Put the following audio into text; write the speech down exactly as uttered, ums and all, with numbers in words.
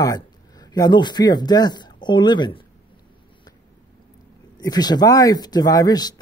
You have no fear of death or living. If you survive the virus,